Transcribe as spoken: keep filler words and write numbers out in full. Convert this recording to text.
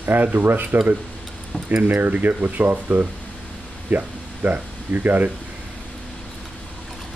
Add the rest of it in there to get what's off the, yeah, that, you got it.